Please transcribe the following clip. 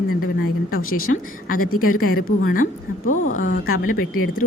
വിനായകൻ കേട്ടോ. ശേഷം അകത്തേക്ക് അവർ കയറി പോവാണ്. അപ്പോൾ കമല പെട്ടിയെടുത്തിട്ട്.